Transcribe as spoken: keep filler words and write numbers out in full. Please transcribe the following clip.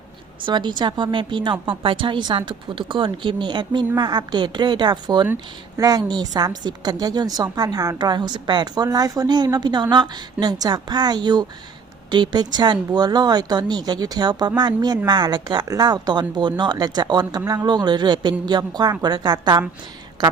สวัสดีจ้าพ่อแม่พี่น้องปองไปชาวอีสานทุกผู้ทุกคน คลิปนี้แอดมินมาอัปเดตเรดาร์ฝนแรงนี้ สามสิบ กันยายน สองพันห้าร้อยหกสิบแปด ฝนหลายฝนแห้งเนาะพี่น้องเนาะเนื่องจากพายุ ดีเพรสชันบัวลอยตอนนี้ก็อยู่แถวประมาณเมียนมาและก็ลาวตอนบนเนาะและจะอ่อนกำลังลงเรื่อยๆ เป็นหย่อมความกดอากาศต่ำ